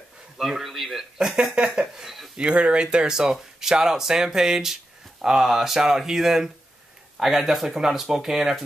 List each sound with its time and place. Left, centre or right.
0.4 s a man's voice: centre
1.1 s speech: centre